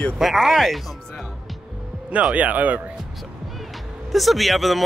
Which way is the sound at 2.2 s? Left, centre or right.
Right.